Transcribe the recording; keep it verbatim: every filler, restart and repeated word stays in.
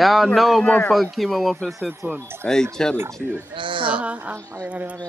You a Y'all know motherfucking clown. Chemo one finna send twenty. Hey, Cheddar, chill. Yeah. Huh, huh, uh, my bad, my bad, my bad.